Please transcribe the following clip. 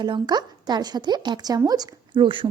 লঙ্কা, তার সাথে 1 চামচ রসুন।